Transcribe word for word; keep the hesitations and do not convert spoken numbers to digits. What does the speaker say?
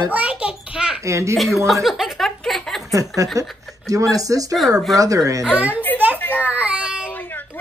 Like a cat. Andy, do you want Like a cat. Do you want a sister or a brother, Andy? Um, sister and